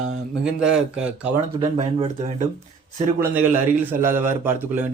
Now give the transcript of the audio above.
மிகுந்த கவனத்துடன் பயன்படுத்த வேண்டும். சிறு குழந்தைகள் அருகில் செல்லாதவாறு பார்த்துக்கொள்ள வேண்டும்.